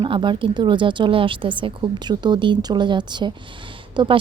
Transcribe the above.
আবার কিন্তু রোজা চলে আসতেছে, খুব দ্রুত দিন চলে যাচ্ছে। তো।